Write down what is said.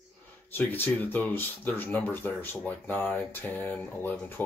So you can see that there's numbers there. So like 9, 10, 11, 12.